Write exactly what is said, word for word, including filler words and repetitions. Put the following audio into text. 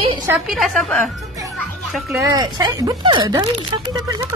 Syafi rasa apa? Coklat. Saya betul. Dari Syafi dapat coklat.